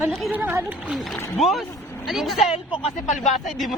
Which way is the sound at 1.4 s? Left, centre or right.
Centre.